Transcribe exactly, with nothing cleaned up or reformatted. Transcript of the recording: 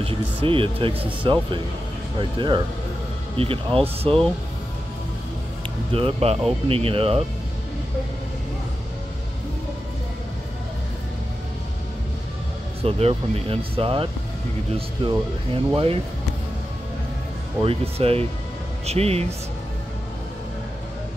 As you can see, it takes a selfie right there. You can also do it by opening it up. So there from the inside, you can just do a hand wave, or you could say cheese.